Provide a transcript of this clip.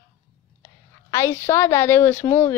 I saw that it was moving.